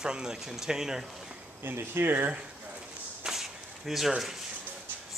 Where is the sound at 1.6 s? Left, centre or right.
Right.